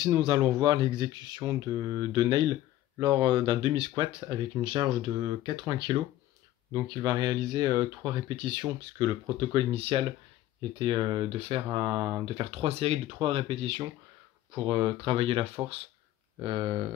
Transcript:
Ici, nous allons voir l'exécution de Neil lors d'un demi-squat avec une charge de 80 kg. Donc il va réaliser trois répétitions puisque le protocole initial était de faire trois séries de trois répétitions pour travailler la force.